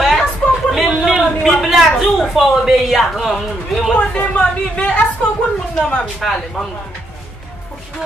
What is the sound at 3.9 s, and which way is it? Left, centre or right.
Speech, left.